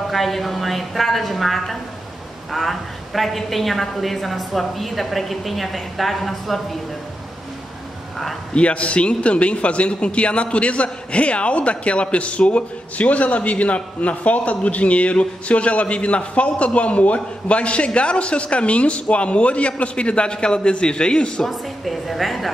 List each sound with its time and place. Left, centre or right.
0.1 s a woman's voice: centre
8.5 s a man's voice: left
21.5 s a woman's voice: centre